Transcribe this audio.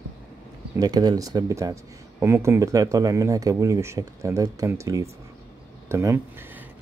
ده كده ال slab بتاعتي، وممكن بتلاقي طالع منها كابولي بالشكل ده، ده ال cantilever. تمام.